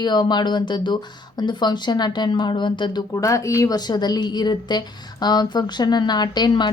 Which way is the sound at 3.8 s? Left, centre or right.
Left.